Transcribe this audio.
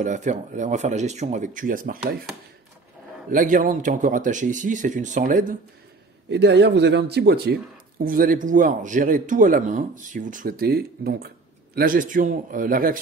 On va faire la gestion avec Tuya Smart Life. La guirlande qui est encore attachée ici, c'est une sans LED. Et derrière, vous avez un petit boîtier où vous allez pouvoir gérer tout à la main, si vous le souhaitez. Donc, la gestion, la réaction.